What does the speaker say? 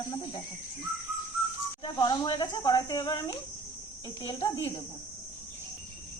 আপনাদের দেখাচ্ছি। এটা গরম হয়ে গেছে, কড়াইতে এবার আমি এই তেলটা দিয়ে দেবো।